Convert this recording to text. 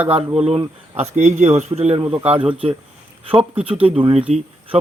ঘাট বলুন, আজকে এই যে হসপিটালের মতো কাজ হচ্ছে, সব কিছুতেই দুর্নীতি, সব।